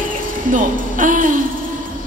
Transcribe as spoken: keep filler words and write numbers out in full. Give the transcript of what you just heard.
No. Ah.